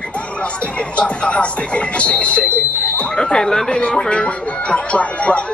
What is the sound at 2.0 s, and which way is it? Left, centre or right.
Speech, left.